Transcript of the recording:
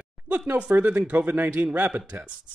Look no further than COVID-19 rapid tests.